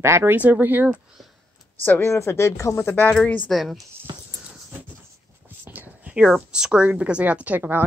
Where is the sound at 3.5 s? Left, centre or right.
Centre.